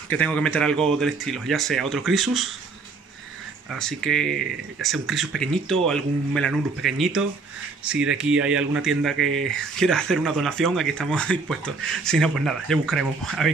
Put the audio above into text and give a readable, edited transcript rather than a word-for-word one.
Que tengo que meter algo del estilo, ya sea otro Crisus, así que ya sea un Crisus pequeñito o algún Melanurus pequeñito. Si de aquí hay alguna tienda que quiera hacer una donación, aquí estamos dispuestos. Si no, pues nada, ya buscaremos a ver.